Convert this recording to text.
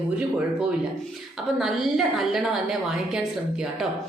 ഒരു കുഴപ്പവുമില്ല. അപ്പം നല്ല നല്ലെണ്ണ തന്നെ വാങ്ങിക്കാൻ ശ്രമിക്കുക കേട്ടോ.